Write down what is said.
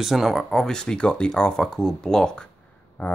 I've obviously got the Alphacool block.